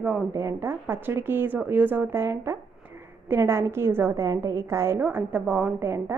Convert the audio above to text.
ఉంటాయంట. పచ్చడికి యూజ్ అవుతాయంట, తినడానికి యూజ్ అవుతాయంట. ఈ కాయలు అంత బాగుంటాయంట.